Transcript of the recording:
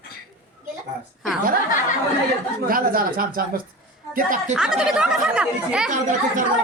झालं झालं झालं, छान छान, मस्त. केक काप, केक. आता तुम्ही दोघं सारखा. केक चार जरा, केक चार जरा.